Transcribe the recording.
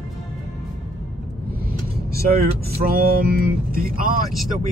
So from the arch that we